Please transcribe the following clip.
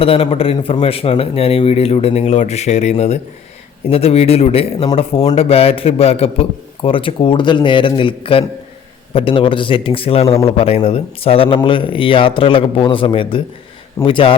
പ്രധാനപ്പെട്ട ഒരു ഇൻഫർമേഷനാണ് ഞാൻ ഈ വീഡിയോയിലൂടെ നിങ്ങളുമായിട്ട് ഷെയർ ചെയ്യുന്നത്. ഇന്നത്തെ വീഡിയോയിലൂടെ നമ്മുടെ ഫോണിന്റെ ബാറ്ററി ബാക്കപ്പ് കുറച്ച് കൂടുതൽ നേരം നിൽക്കാൻ പറ്റുന്ന കുറച്ച് സെറ്റിങ്സുകളാണ് നമ്മൾ പറയുന്നത്. സാധാരണ നമ്മൾ ഈ യാത്രകളൊക്കെ പോകുന്ന സമയത്ത് നമുക്ക്